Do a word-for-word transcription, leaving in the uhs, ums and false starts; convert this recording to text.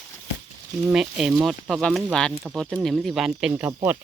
แม่เอมดเพราะว่ามันหวานข้าวโพดต้มเนี่ยมันสิหวานเป็นข้าวโพด